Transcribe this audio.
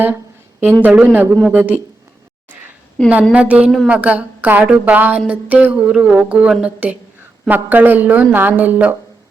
ಎಂದಳು ನಗುಮೊಗದಿ. ನನ್ನದೇನು ಮಗ, ಕಾಡು ಬಾ ಅನ್ನುತ್ತೆ, ಊರು ಹೋಗು ಅನ್ನುತ್ತೆ. ಮಕ್ಕಳೆಲ್ಲೋ ನಾನೆಲ್ಲೋ.